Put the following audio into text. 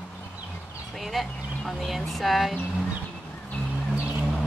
Clean it on the inside.